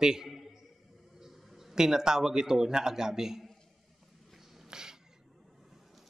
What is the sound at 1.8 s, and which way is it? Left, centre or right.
A man's voice, centre.